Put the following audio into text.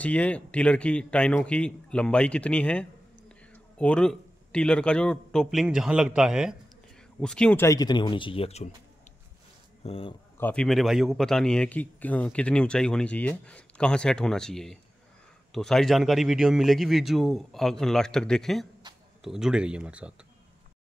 चाहिए, टीलर की टाइनों की लंबाई कितनी है और टीलर का जो टॉपलिंग जहाँ लगता है उसकी ऊंचाई कितनी होनी चाहिए। एक्चुअल काफ़ी मेरे भाइयों को पता नहीं है कि कितनी ऊंचाई होनी चाहिए, कहाँ सेट होना चाहिए। तो सारी जानकारी वीडियो में मिलेगी, वीडियो लास्ट तक देखें, तो जुड़े रहिए हमारे साथ।